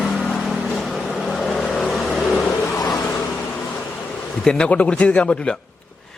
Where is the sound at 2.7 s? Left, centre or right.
Left.